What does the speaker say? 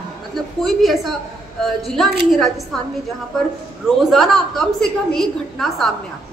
मतलब कोई भी ऐसा जिला नहीं है राजस्थान में जहां पर रोज़ाना कम से कम एक घटना सामने आती है।